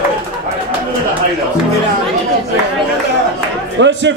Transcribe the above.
Listen.